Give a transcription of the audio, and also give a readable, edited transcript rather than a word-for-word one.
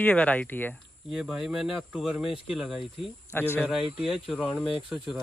ये वैरायटी है? ये भाई मैंने अक्टूबर में इसकी लगाई थी। अच्छा। ये वैरायटी है 94 184।